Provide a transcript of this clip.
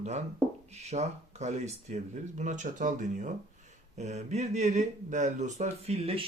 Şah kale isteyebiliriz. Buna çatal deniyor. Bir diğeri değerli dostlar, fille.